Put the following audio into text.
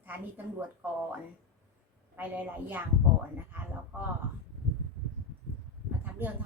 ถานีตำรวจก่อน ไปหลาย ๆ อย่างก่อนนะคะ แล้วก็ มาทำเรื่องท